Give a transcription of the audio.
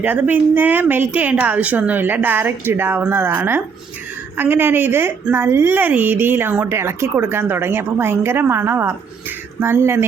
അത് പിന്നെ മെൽറ്റ് ചെയ്യേണ്ട ആവശ്യമൊന്നുമില്ല, ഡയറക്റ്റ് ഇടാവുന്നതാണ്. അങ്ങനെ ഇത് നല്ല രീതിയിൽ അങ്ങോട്ട് ഇളക്കി കൊടുക്കാൻ തുടങ്ങി. അപ്പോൾ ഭയങ്കര മണമാണ്, നല്ല.